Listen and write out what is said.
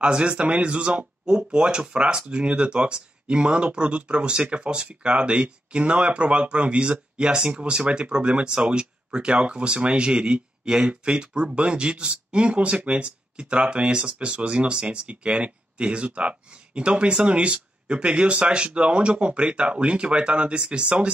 Às vezes também eles usam o pote, o frasco do New Detox e mandam o produto para você que é falsificado aí, que não é aprovado para a Anvisa, e é assim que você vai ter problema de saúde, porque é algo que você vai ingerir e é feito por bandidos inconsequentes que tratam aí essas pessoas inocentes que querem ter resultado. Então, pensando nisso, eu peguei o site da onde eu comprei, tá? O link vai estar na descrição desse